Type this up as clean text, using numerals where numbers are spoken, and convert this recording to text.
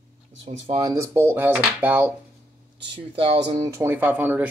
This one's fine. This bolt has about 2,000, 2,500-ish.